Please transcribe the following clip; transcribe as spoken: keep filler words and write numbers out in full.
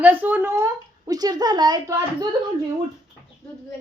अगं सोनू, उशीर झालाय, तू आधी दूध घालून ये, उठ. दूध.